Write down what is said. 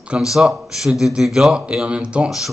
Comme ça, je fais des dégâts et en même temps, je